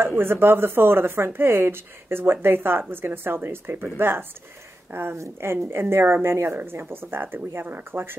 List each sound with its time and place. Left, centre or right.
0.0 s speech: right
5.1 s a woman's voice: right